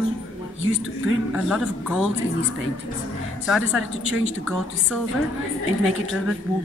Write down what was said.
Used a lot of gold in his paintings. So I decided to change the gold to silver and make it a little bit more.